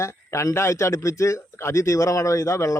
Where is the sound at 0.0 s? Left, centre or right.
Left.